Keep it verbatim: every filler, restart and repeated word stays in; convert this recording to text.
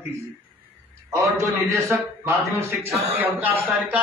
कीजिए। और जो निदेशक माध्यमिक शिक्षा की अवकाश तालिका।